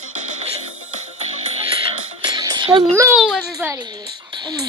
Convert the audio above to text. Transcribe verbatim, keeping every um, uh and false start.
Hello, everybody, and